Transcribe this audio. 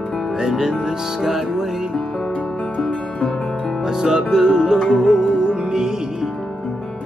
And in the skyway I saw below me.